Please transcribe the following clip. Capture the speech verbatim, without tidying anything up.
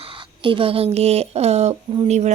ಇವಾಗ ಹಾಗೆ ಓಣಿ ಒಳಗೆ.